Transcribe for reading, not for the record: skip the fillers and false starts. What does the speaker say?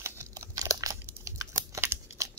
(no speech)